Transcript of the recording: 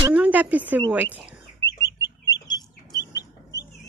Non dá pessoa aqui.